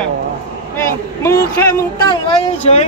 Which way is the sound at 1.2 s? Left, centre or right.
Centre.